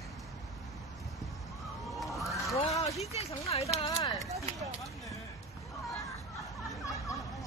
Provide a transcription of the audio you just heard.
와, 희재 장난 아니다.